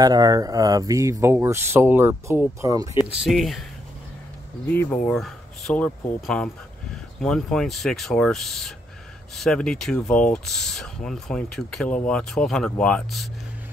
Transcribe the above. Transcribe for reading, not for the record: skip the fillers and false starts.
Got our Vevor solar pool pump. You can see Vevor solar pool pump, 1.6 horse, 72 volts, 1.2 kilowatts, 1200 watts.